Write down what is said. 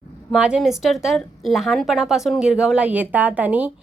माझे मिस्टर तर लहानपणापासून गिरगावला येतात आणि.